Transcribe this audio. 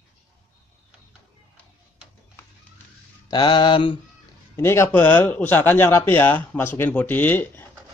Dan ini kabel usahakan yang rapi ya, masukin bodi.